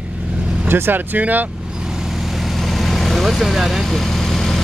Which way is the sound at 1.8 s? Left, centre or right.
Centre.